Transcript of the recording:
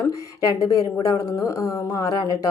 രണ്ടുപേരും കൂടെ അവിടെ നിന്ന് മാറാണ് കേട്ടോ.